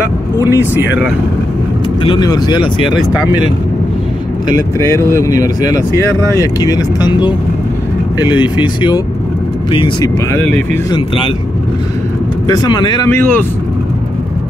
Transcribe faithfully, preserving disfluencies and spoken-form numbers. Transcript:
Unisierra. Es la Universidad de la Sierra. Ahí está, miren. El letrero de Universidad de la Sierra. Y aquí viene estando el edificio principal, el edificio central. De esa manera, amigos.